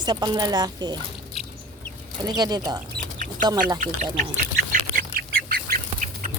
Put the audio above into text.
Isa pang lalaki. Halika dito. Ikaw malaki ka na.